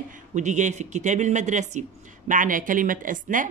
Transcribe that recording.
ودي جاية في الكتاب المدرسي. معنى كلمة أثناء.